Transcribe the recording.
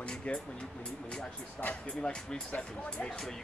When you actually stop, give me like 3 seconds to make sure you.